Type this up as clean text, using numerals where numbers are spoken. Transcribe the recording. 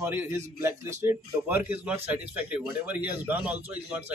Sorry, he's blacklisted. The work is not satisfactory. Whatever he has done also is not.